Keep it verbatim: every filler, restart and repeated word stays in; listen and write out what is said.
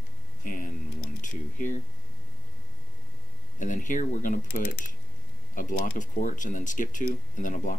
And one, two here. And then here we're gonna put a block of quartz and then skip two, and then a block.